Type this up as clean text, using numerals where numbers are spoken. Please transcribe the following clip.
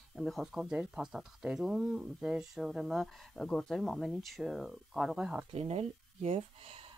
մի խոսքով ձեր փաստաթղթերում, ձեր ուրեմն գործերում ամեն ինչ կարող է հարթ լինել եւ։